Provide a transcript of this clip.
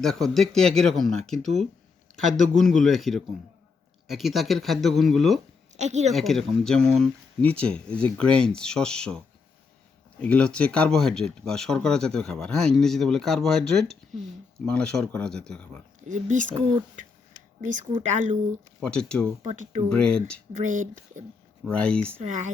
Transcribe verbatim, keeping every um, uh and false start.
দেখো, দেখতে একই রকম না, কিন্তু খাদ্য গুণগুলো একই রকম। একই তাকের খাদ্য গুণগুলো একই রকম। একই রকম। যেমন নিচে এই যে গ্রেইনস, শস্য, এগুলো হচ্ছে কার্বোহাইড্রেট বা শর্করা জাতীয় খাবার। হ্যাঁ, ইংরেজিতে বলে কার্বোহাইড্রেট, বাংলা শর্করা জাতীয় খাবার। এই যে বিস্কুট, বিস্কুট, আলু, potato, potato, bread, bread, rice. Rice.